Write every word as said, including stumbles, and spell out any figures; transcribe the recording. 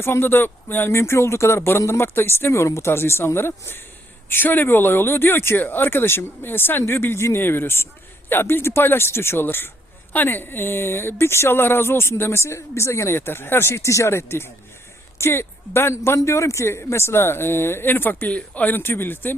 Sayfamda da yani mümkün olduğu kadar barındırmak da istemiyorum bu tarz insanları. Şöyle bir olay oluyor. Diyor ki arkadaşım e, sen diyor bilgiyi niye veriyorsun? Ya bilgi paylaştıkça çoğalır. Hani e, bir kişi Allah razı olsun demesi bize gene yeter. Her şey ticaret değil. Ki ben ben diyorum ki mesela e, en ufak bir ayrıntıyı belirteyim.